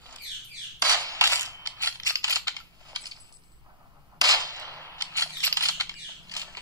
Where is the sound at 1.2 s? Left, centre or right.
Right.